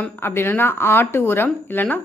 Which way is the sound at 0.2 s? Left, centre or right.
Left.